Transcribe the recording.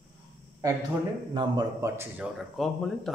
এক ধরনের number of purchase order কম হলে।